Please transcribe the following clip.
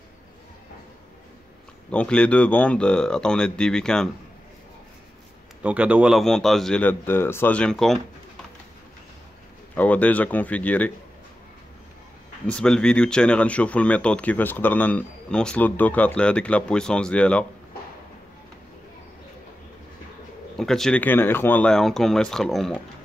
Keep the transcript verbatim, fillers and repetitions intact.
Donc les deux bandes عطاونا ال débit كامل. Donc هذا هو l'avantage ديال هاد Sagemcom، هو déjà configuré. بالنسبة للفيديو الثاني غنشوفوا ال méthode كيفاش قدرنا نوصلوا ال deux quatre لهذيك la puissance ديالها. Donc هادشي اللي كاين الاخوان، الله يعاونكم، الله يسخر الأمور.